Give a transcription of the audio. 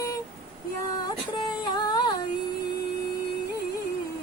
യാത്രയായി.